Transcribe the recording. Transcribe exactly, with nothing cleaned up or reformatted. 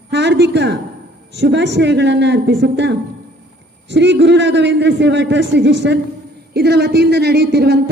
ಹಾರ್ದಿಕ ಶುಭಾಶಯಗಳನ್ನು ಅರ್ಪಿಸುತ್ತಾ, ಶ್ರೀ ಗುರು ರಾಘವೇಂದ್ರ ಸೇವಾ ಟ್ರಸ್ಟ್ ರಿಜಿಸ್ಟರ್ ಇದರ ವತಿಯಿಂದ ನಡೆಯುತ್ತಿರುವಂತಹ.